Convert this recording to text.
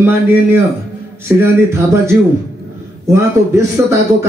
माननीय श्रीनानी थापाज्यू उहाँको व्यस्तताको।